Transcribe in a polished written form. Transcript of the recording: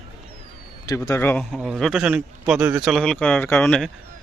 ডিপোতে rotation পদ্ধতিতে চলাচল করার কারণে।